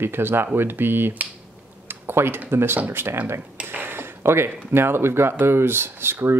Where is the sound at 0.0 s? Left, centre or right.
Right.